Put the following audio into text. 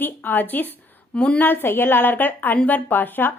ஆஜிஸ், முன்னாள் செயலாளர்கள் அன்வர் பாஷா,